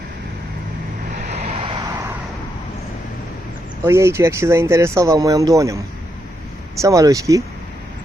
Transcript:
Ojejciu, jak się zainteresował moją dłonią. Co, maluśki?